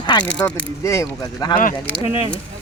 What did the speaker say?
আগে তো দি দে বোকা, আমি জানি।